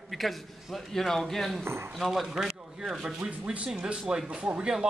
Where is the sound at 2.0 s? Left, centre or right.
Centre.